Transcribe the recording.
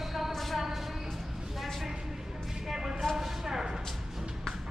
Customer service, please. Communicate with customer service.